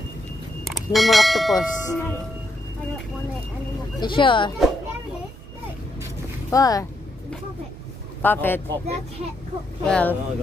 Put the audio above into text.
No more octopus. No, I don't want it anymore. You sure? There it is. Look. What? The poppet. Pop it. The cupcake. Well.